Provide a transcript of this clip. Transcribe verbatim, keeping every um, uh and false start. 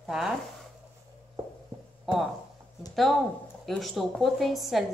Tá? Ó, então, eu estou potencializando.